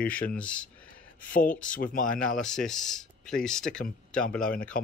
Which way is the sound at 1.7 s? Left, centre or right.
Left.